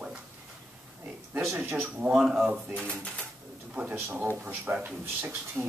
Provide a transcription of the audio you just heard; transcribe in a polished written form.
This is just one of the, to put this in a little perspective, 16